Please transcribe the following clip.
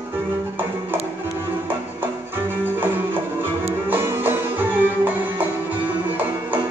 (no speech)